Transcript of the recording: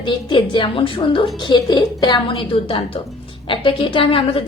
দেখতে যেমন সুন্দর, খেতে তেমনই দুর্দান্ত। একটা কেটে আমি আপনাদের।